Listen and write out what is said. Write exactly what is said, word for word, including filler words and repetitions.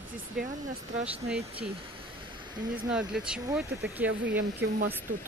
Здесь реально страшно идти. Я не знаю, для чего это такие выемки в мосту.